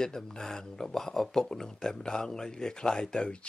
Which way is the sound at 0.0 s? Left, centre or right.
Centre.